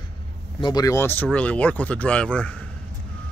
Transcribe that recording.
Nobody wants to really work with a driver.